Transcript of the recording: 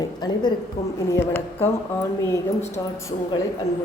அனைவருக்கும் இனிய வணக்கம். ஆன்மீகம் ஸ்டார்ட்ஸ் உங்களை அன்பு.